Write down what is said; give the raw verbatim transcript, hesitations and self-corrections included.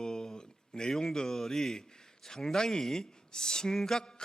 내용들이 상당히 심각.